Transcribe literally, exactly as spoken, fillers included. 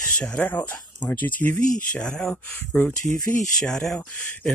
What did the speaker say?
Shout out. Margie T V, shout out. Road T V, shout out.